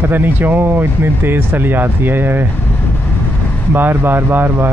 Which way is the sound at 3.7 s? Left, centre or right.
Right.